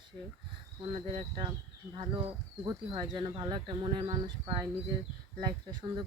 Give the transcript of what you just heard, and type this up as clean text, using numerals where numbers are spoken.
ওনাদের একটা ভালো গতি হয়, যেন ভালো একটা মনের মানুষ পায়, নিজের লাইফটা সুন্দর।